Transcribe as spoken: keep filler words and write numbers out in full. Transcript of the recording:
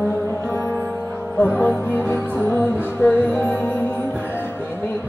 I'ma give it to you straight. Any